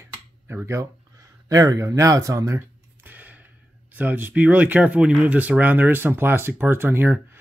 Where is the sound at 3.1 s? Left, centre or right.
Right.